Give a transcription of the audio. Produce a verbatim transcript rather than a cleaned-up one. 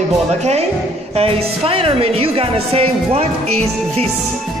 Okay? Hey, Spider-Man, you gonna say, what is this?